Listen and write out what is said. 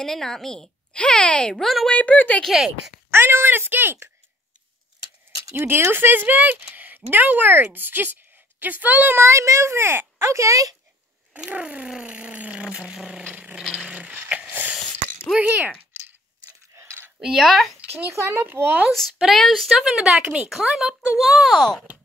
And not me. Hey, runaway birthday cake! I know an escape! You do, Fizzbag? No words. Just follow my movement. Okay. We're here. We are? Can you climb up walls? But I have stuff in the back of me. Climb up the wall.